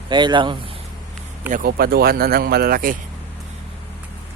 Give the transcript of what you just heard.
Kaya lang, inakupaduhan na ng malalaki.